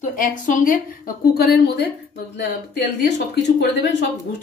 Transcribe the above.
তো একসঙ্গে কুকারের মধ্যে তেল দিয়ে সবকিছু করে দেবেন, সব।